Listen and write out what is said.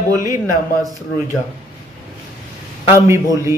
বলি নামাজ রোজা, আমি বলি।